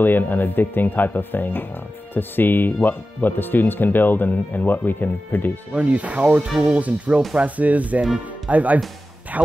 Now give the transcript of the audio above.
Really an addicting type of thing to see what the students can build and what we can produce. Learn to use power tools and drill presses, and I've